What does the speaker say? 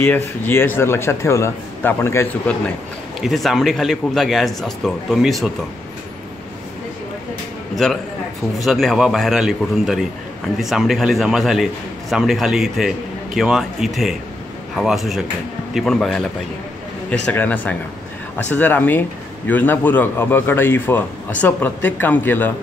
EFGH जर लक्षात ठेवलं तर आपण काही चुकत नाही. इथे चामडीखाली खूपदा गॅस असतो, तो मिस होतो. जर फुफ्फुसातली हवा बाहेर आली कुठून तरी आणि ती चामडीखाली जमा झाली, चामडीखाली इथे किंवा इथे हवा असू शकते, ती पण बघायला पाहिजे. हे सगळ्यांना सांगा. असं जर आम्ही योजनापूर्वक अबकड इफ असं प्रत्येक काम केलं.